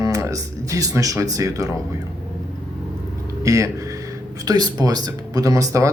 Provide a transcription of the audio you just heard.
дійсно йшли цією дорогою. І в той спосіб будемо ставати.